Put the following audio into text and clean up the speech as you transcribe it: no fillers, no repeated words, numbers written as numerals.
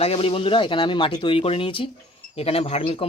আগে বলি বন্ধুরা, এখানে আমি মাটি তৈরি করে নিয়েছি। এখানে ভার্মি।